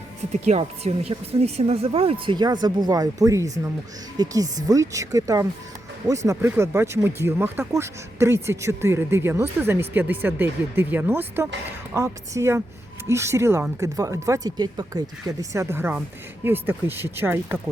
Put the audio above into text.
Це такі акції у них. Якось вони всі називаються, я забуваю по-різному. Якісь звички там. Ось, наприклад, бачимо Ділмах також 34,90 замість 59,90 акція. Із Шрі-Ланки 25 пакетів, 50 грам. І ось такий ще чай також.